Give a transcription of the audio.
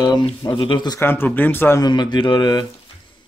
Also dürfte es kein Problem sein, wenn man die Röhre